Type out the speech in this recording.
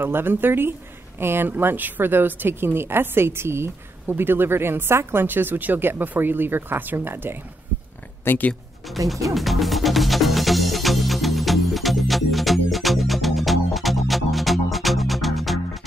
11:30, and lunch for those taking the SAT will be delivered in sack lunches, which you'll get before you leave your classroom that day. All right. Thank you. Thank you.